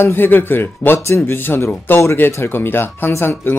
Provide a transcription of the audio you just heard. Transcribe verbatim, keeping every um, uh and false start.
한 획을 그을 멋진 뮤지션으로 떠오르게 될 겁니다. 항상 응원.